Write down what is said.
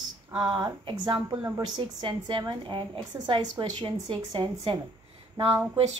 Are example number 6 and 7 and exercise question 6 and 7. Now question